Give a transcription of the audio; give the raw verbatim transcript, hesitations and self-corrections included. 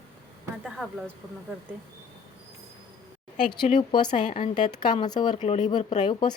आता हा ब्लाऊज पूर्ण करते. ॲक्च्युली उपवास आहे आणि त्यात कामाचं वर्कलोडही भरपूर आहे. उपवास.